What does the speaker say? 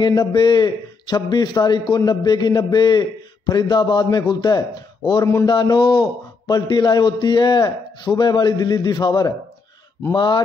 90, 26 तारीख को 90 की 90 फरीदाबाद में खुलता है। और मुंडानो पलटी लाइव होती है सुबह वाली दिल्ली दी फावर। मार्च।